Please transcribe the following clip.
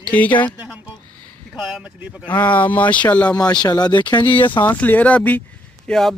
ठीक है। हमको सिखाया मछली पकड़ना। हाँ माशाल्लाह माशाल्लाह। देखें जी ये सांस ले रहा है अभी, ये आप।